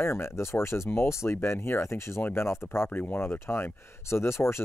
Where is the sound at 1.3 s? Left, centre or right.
Left.